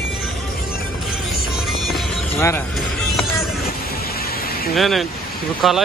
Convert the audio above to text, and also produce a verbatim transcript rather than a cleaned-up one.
मारा नहीं नहीं काला।